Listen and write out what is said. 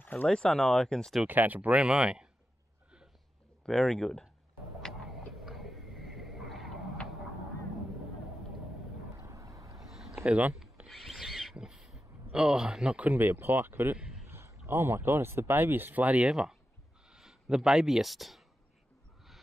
At least I know I can still catch bream, eh? Very good. There's one. Oh, not couldn't be a pike, could it? Oh my god, it's the babiest flatty ever. The babiest.